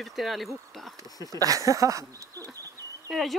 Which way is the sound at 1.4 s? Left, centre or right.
Right.